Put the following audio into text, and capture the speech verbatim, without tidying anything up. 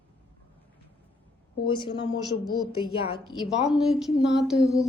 Ось вона може бути як і ванною кімнатою.